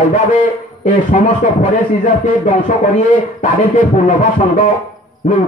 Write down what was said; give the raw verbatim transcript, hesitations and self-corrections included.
এইভাবে এই সমস্ত ফরেস্ট রিজার্ভকে ধ্বংস করিয়ে তাদেরকে পুনর্বাসন দাও।